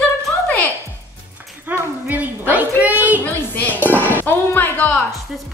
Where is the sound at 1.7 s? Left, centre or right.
Centre.